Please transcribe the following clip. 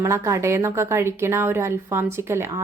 നമ്മൾ ആ കടയിൽ നിന്നൊക്കെ കഴിക്കണ ആ ഒരു അൽഫാം ചിക്കല്ലേ,